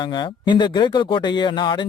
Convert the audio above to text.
இந்த கிரேக்கல் கோட்டையை நான்.